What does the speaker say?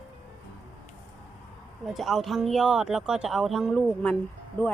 เราจะเอาทั้งยอดแล้วก็จะเอาทั้งลูกมันด้วย